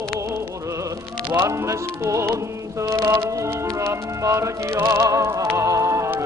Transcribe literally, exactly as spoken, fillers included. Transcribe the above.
Quando sponta la luna a mare chiaro.